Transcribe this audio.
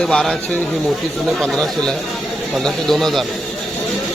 1200, ही मोठी सुने 1500ला आहे, 1500, 2000.